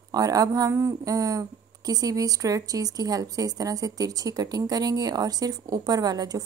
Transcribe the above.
और अब हम किसी भी स्ट्रेट चीज़ की हेल्प से इस तरह से तिरछी कटिंग करेंगे और सिर्फ ऊपर वाला जो